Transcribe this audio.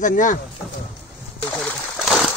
Dần nha.